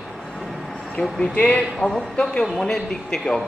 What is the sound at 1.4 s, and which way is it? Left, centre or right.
Speech, left.